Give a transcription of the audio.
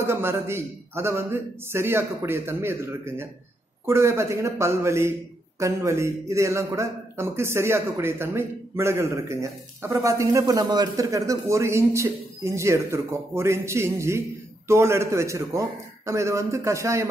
மறதி அதை வந்து சரியாக்கக்கூடிய தன்மை இதில் இருக்குங்க. கூடவே பார்த்தீங்கன்னா பல்வலி, கண்வலி இதையெல்லாம் கூட நமக்கு சரியாக்கக்கூடிய தன்மை மிளகுகள் இருக்குங்க. அப்புறம் பார்த்தீங்கன்னா இப்போ நம்ம எடுத்திருக்கிறது 1 இன்ச்சு இஞ்சி எடுத்திருக்கோம். 1 இன்ச்சு இஞ்சி தோல் எடுத்து வச்சிருக்கோம். நம்ம இதை வந்து கஷாயம்.